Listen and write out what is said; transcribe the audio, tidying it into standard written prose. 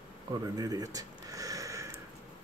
What an idiot.